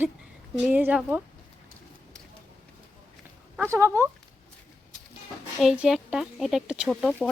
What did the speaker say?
নিয়ে যাব। আচ্ছা বাবু, এই যে একটা, এটা একটা ছোট।